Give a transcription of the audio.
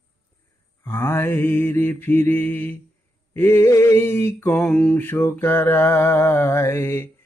আয় রে ফিরে এই কংসকারায়।